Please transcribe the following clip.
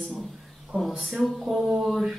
Com o seu corpo.